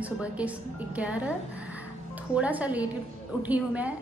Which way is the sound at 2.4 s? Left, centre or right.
Centre.